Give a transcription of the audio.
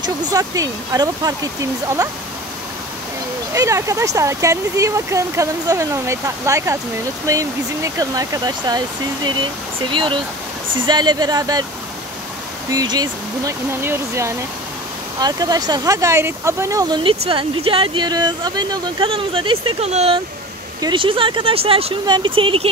Çok uzak değil. Araba park ettiğimiz alan. Öyle arkadaşlar. Kendinize iyi bakın. Kanalımıza abone olmayı, like atmayı unutmayın. Bizimle kalın arkadaşlar. Sizleri seviyoruz. Sizlerle beraber büyüyeceğiz. Buna inanıyoruz yani. Arkadaşlar ha gayret abone olun lütfen. Rica ediyoruz. Abone olun. Kanalımıza destek olun. Görüşürüz arkadaşlar. Şimdi ben bir tehlike.